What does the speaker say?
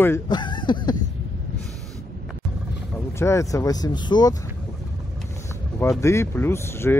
Получается 800 воды плюс